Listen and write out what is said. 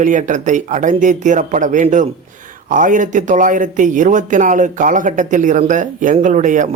வெளியேற்றத்தை அடைந்தே தீரப்பட வேண்டும். 1924 காலகட்டத்தில் இருந்த எங்களுடைய